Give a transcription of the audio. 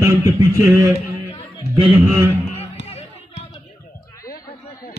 के पीछे है गगहा।